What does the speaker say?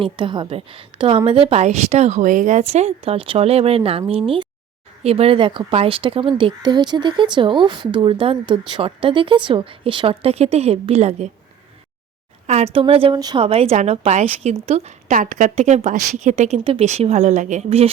নিতে হবে। তো আমাদের পায়েসটা হয়ে গেছে, তো চলো এবারে নামিয়ে নিই। এবারে দেখো পায়েসটা কেমন দেখতে হয়েছে, দেখেছো? উফ দুর্দান্ত! শটটা দেখেছো? এই শটটা খেতে হেব্বি লাগে। আর তোমরা যেমন সবাই জানো, পায়েস কিন্তু টাটকার থেকে বাসি খেতে কিন্তু বেশি ভালো লাগে, বিশেষ।